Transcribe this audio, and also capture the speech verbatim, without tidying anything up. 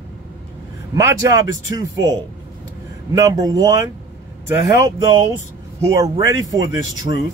My job is twofold. Number one, to help those who are ready for this truth.